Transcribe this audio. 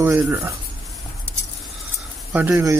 位置，把这个。